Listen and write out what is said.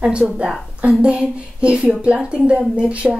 And so that, and then if you're planting them, make sure